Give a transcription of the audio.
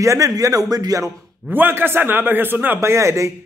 Na nnua na wobɛdua no, wankasa na abɛhwɛ so na aban ayɛ dɛn.